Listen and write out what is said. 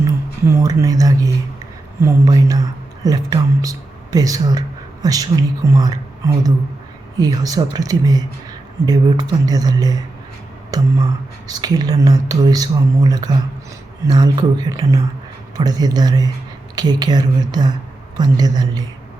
ಇನ್ನು ಮೂರನೇದಾಗಿ ಮುಂಬೈನ left arm pacer Ashwani Kumar. ಹೌದು, ಈ ಹೊಸ ಪ್ರತಿಭೆ ಡೆಬ್ಯೂಟ್ ಪಂದ್ಯದಲ್ಲೇ ತಮ್ಮ ಸ್ಕಿಲ್ಲನ್ನು ತೋರಿಸುವ ಮೂಲಕ 4 ವಿಕೆಟನ್ನು ಪಡೆದಿದ್ದಾರೆ ಕೆಕೆಆರ್ ವಿರುದ್ಧ ಪಂದ್ಯದಲ್ಲಿ.